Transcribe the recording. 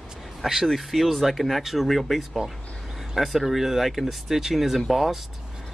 Actually feels like an actual real baseball. That's what I really like, and the stitching is embossed.